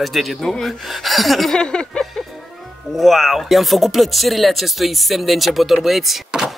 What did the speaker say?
Deget, nu? Wow! I-am făcut plăcerile acestui semn de începător, băieți.